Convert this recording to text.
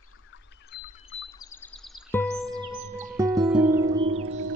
(no speech)